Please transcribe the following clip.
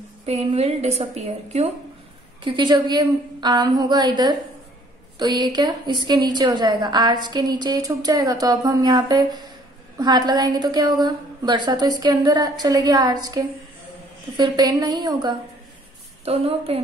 Pain will disappear. क्यों? क्योंकि जब ये आर्म होगा इधर तो ये क्या इसके नीचे हो जाएगा, आर्च के नीचे ये छुप जाएगा। तो अब हम यहाँ पे हाथ लगाएंगे तो क्या होगा, बरसा तो इसके अंदर चलेगी आर्च के, तो फिर पेन नहीं होगा, तो नो पेन।